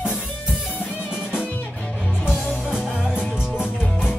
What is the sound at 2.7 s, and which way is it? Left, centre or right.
Music, centre.